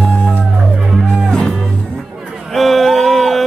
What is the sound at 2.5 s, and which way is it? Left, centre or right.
Music, centre.